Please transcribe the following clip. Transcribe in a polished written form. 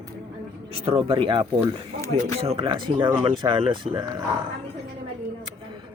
Strawberry apple. Yung isang klase ng mansanas na.